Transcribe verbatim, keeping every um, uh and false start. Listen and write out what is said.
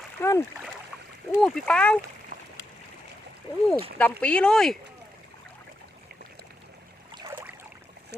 นั่น อู้พี่เป้า อู้ดำปีเลย